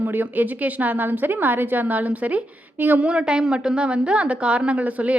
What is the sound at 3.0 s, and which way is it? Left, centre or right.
A woman's voice, centre.